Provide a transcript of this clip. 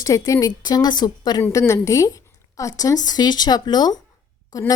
అయితే నిజంగా సూపర్ ఉంటుందండి. అచ్చం స్వీట్ షాప్లో కొన్న.